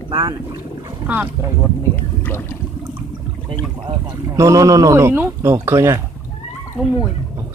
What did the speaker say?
បាន អត់ ត្រីរត់នេះបើតែខ្ញុំផ្អើដល់ No no no no no no ឃើញហើយ នោះមួយ។